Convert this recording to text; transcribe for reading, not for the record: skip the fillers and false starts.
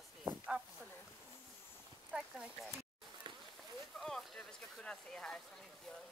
Absolut. Tack så mycket. Vad är det för arter vi ska kunna se här som vi inte gör?